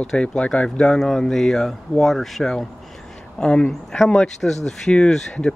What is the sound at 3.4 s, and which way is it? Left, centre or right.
Speech, centre.